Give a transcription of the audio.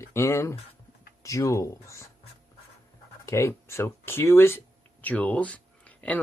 In joules. Okay, so Q is joules, and